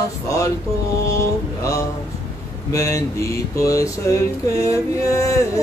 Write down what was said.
Alturas. Bendito es el que viene.